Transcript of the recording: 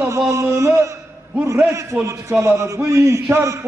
Varlığını bu red politikaları, bu inkar.